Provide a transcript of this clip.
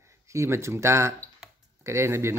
Khi mà chúng ta cái đèn nó biến.